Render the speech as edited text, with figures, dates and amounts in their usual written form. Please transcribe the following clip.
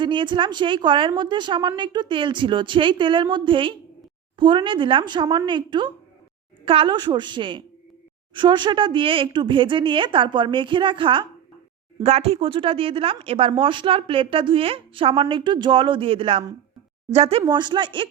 নিয়েছিলাম, সেই কড়াইয়ের মধ্যে সামান্য একটু তেল ছিল, সেই তেলের মধ্যেই ফোড়নে দিলাম সামান্য একটু কালো সর্ষে। সর্ষেটা দিয়ে একটু ভেজে নিয়ে তারপর মেখে রাখা গাঠি কচুটা দিয়ে দিলাম। এবার মশলার প্লেটটা ধুয়ে সামান্য একটু জলও দিয়ে দিলাম, যাতে মশলা।